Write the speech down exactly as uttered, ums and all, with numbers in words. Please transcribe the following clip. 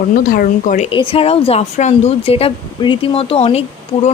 বর্ণ ধারণ করে। এছাড়াও জাফরান দুধ, যেটা রীতিমতো অনেক পুরনো।